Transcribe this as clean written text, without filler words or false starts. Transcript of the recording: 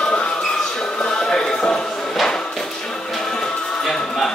也很慢。